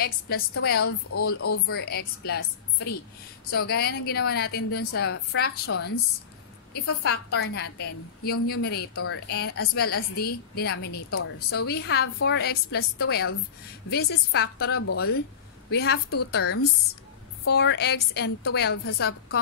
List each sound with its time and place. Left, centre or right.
0.7 s a woman's voice: left
1.4 s a woman's voice: left
1.8 s a woman's voice: left
8.9 s a woman's voice: left
9.3 s a woman's voice: left
11.1 s a woman's voice: left
11.6 s a woman's voice: left
14.8 s a woman's voice: left
15.7 s a woman's voice: left